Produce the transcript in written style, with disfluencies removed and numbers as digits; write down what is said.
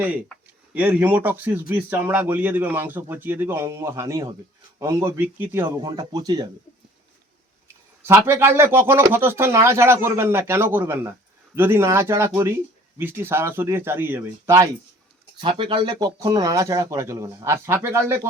এর হিমোটক্সিস বিষ চামড়া গলিয়ে দেবে, মাংস পচিয়ে দেবে, অঙ্গ হানি হবে, অঙ্গ বিকৃতি হবে, ওখানটা পচে যাবে। সাপে কাটলে কখনো ক্ষতস্থান নাড়াচাড়া করবেন না। কেন করবেন না? যদি নাড়াচাড়া করি বিষটি সারা শরীরে চারিয়ে যাবে। তাই সাপে কাটলে কখনো নাড়াচাড়া করা চলবে না। আর সাপে কাটলে।